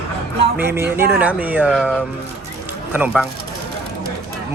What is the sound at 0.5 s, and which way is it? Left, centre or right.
A man's voice, centre.